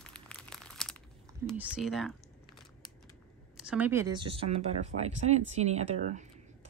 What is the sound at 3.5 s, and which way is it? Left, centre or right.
Speech, centre.